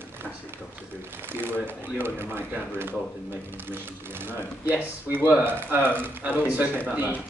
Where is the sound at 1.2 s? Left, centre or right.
Right.